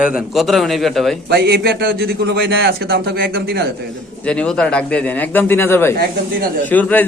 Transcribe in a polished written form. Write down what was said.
দেন, কত টাকা এই পেয়ারটা ভাই? ভাই, এই পেয়ারটা যদি কোনো ভাই নেয়, আজকে দাম থাকবে একদম 3000 টাকা। যে নিবো তারা ডাক দিয়ে দেন, একদম 3000 ভাই। একদম 3000। Sure price.